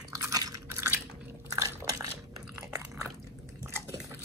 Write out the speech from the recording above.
(no speech)